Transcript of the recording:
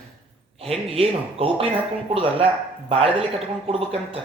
ಹೆಂಗ್ ಏನು ಕೌಪಿನ ಹಾಕೊಂಡು ಕುಡುದಲ್ಲ, ಬಾಳೆದಲ್ಲಿ ಕಟ್ಕೊಂಡು ಕೊಡ್ಬೇಕಂತ.